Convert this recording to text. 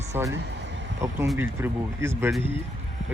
Салі. Автомобіль прибув із Бельгії.